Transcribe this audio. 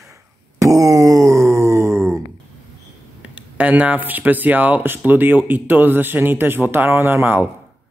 Pum! A nave espacial explodiu e todas as sanitas voltaram ao normal.